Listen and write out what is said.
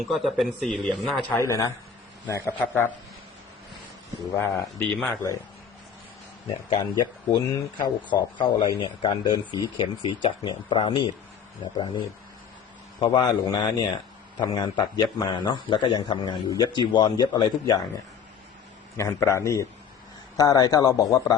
ก็จะเป็นสี่เหลี่ยมน่าใช้เลยนะ กระทัดรัด ถือว่าดีมากเลย เนี่ยการเย็บคุ้นเข้าขอบเข้าอะไรเนี่ยการเดินฝีเข็มฝีจักรเนี่ยปราณีตนะปราณีต เพราะว่าหลวงน้าเนี่ยทำงานตัดเย็บมาเนาะแล้วก็ยังทำงานอยู่เย็บจีวรเย็บอะไรทุกอย่างเนี่ย งานปราณีต ถ้าอะไรถ้าเราบอกว่าปรา